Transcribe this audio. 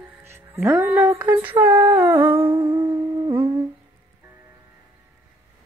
No, no control.